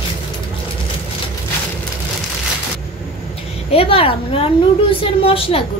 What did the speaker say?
এবার আমরা নুডলসের মশলাগুলো।